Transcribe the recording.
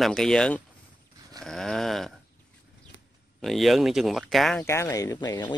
Năm cái dớn. Dớn nói chung là bắt cá, cá này lúc này không có.